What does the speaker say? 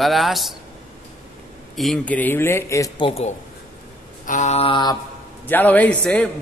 Increíble es poco. Ya lo veis, ¿eh?